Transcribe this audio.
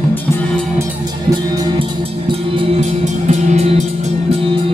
(no speech)